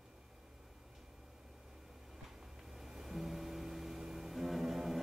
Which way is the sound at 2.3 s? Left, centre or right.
Centre.